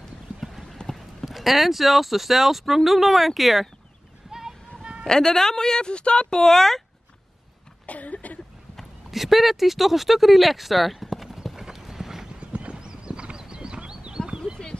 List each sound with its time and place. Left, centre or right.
0.4 s clip-clop: centre
0.8 s speech: centre
4.3 s a sound: centre
5.0 s speech: centre
5.9 s speech: left
6.3 s speech: centre
7.8 s a sound: left
9.1 s speech: centre
11.4 s clip-clop: centre
12.4 s clip-clop: right